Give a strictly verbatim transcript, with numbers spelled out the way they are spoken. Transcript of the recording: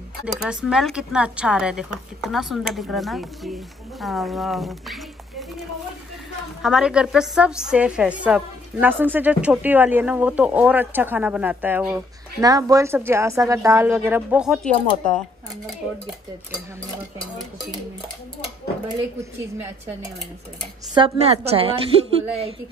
देख रहा है स्मेल कितना अच्छा आ रहा है, देखो कितना सुंदर दिख रहा है ना। हाँ वाह, हमारे घर पे सब सेफ है सब। नासंग से जो छोटी वाली है ना वो तो और अच्छा खाना बनाता है वो ना, बॉयल सब्जी आशा का दाल वगैरह बहुत यम होता है। हम लोग बहुत गिफ्टेड थे हम लोग का फैमिली कुकिंग में, भले कुछ चीज में अच्छा नहीं होने से सब में अच्छा है। भगवान को बोला है कि।